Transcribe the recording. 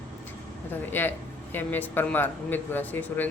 તથા MS Parmar, Umedpura, Shri.